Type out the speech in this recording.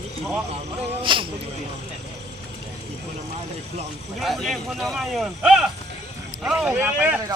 คนเอามาอยู่ เออ